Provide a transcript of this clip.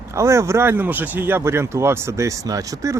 Але в реальному житті я б орієнтувався десь на 4.